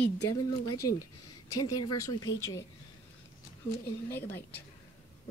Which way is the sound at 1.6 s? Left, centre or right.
Left.